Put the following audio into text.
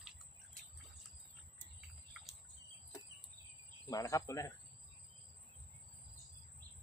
มาแล้วครับตัวแรก